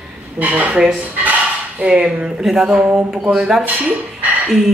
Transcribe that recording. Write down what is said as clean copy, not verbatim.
Entonces le he dado un poco de Dalsy y